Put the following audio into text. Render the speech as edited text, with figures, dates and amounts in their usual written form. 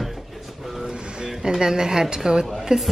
And then the head to go with this.